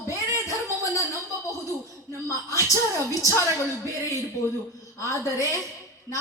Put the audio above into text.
ಬೇರೆ ಧರ್ಮವನ್ನ ನಂಬಬಹುದು, ನಮ್ಮ ಆಚಾರ ವಿಚಾರಗಳು ಬೇರೆ ಇರ್ಬೋದು, ಆದರೆ.